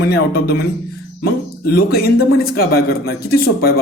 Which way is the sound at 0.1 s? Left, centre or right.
Left.